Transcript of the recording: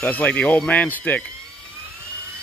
That's like the old man stick.